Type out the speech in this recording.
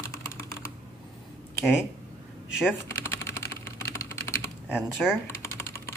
Okay, shift, enter.